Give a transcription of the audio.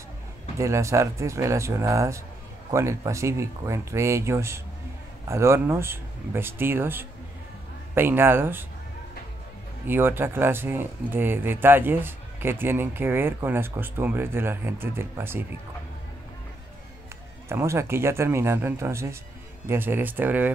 De las artes relacionadas con el Pacífico, entre ellos adornos, vestidos, peinados y otra clase de detalles que tienen que ver con las costumbres de las gentes del Pacífico. Estamos aquí ya terminando entonces de hacer este breve